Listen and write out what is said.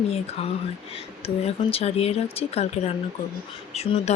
নিয়ে খাওয়া হয়। তো এখন ছাড়িয়ে রাখছি, কালকে রান্না করব। সোনুর।